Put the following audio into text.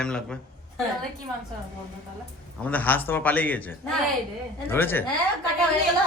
Time লাগবে। তাহলে কি মাংস বলতো তাহলে? আমাদের হাঁস তো আবার পালিয়ে গিয়েছে। এই রে। ধরেছে? হ্যাঁ, কাটা হয়ে গেল।